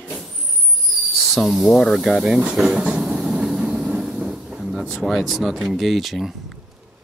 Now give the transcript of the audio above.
Some water got into it, and that's why it's not engaging.